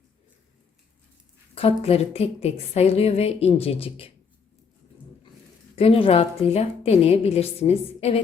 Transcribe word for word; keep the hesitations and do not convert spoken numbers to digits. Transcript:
Katları tek tek sayılıyor ve incecik. Gönül rahatlığıyla deneyebilirsiniz. Evet.